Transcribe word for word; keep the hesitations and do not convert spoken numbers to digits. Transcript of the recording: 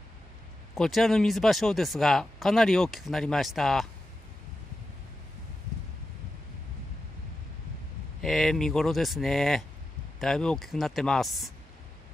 こちらの水芭蕉ですが、かなり大きくなりました。えー、見頃ですね。だいぶ大きくなってます。